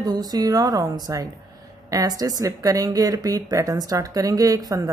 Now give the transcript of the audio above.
दूसरी row wrong side, as stitch slip करेंगे, repeat pattern start करेंगे, एक फंदा।